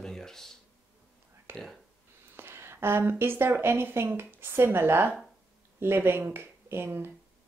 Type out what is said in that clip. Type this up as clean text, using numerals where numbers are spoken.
Years. Okay. Yeah. Is there anything similar living in